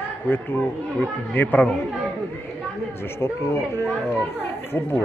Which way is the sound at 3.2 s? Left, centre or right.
Left.